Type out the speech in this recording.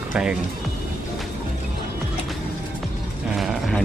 แคลง อาหาร